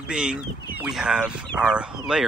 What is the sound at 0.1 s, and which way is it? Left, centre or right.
Speech, centre.